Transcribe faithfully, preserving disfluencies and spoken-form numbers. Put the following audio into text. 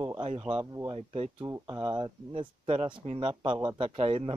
Aj hlavu, aj petu a dnes, teraz mi napadla taká jedna.